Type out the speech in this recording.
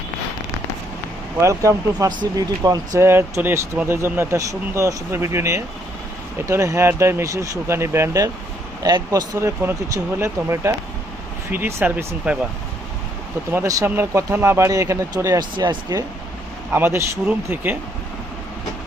Welcome to Farsi beauty concept. চলে এসেছি তোমাদের জন্য একটা সুন্দর সুন্দর ভিডিও নিয়ে। এটা হলো hair dye machine সুকানি ব্র্যান্ডের। এক বছরে কোনো কিছু হলে তোমরা এটা ফ্রি সার্ভিসিং পাবা। তো তোমাদের সামনের কথা না বাড়িয়ে এখানে চলে আসছি আজকে আমাদের শোরুম থেকে।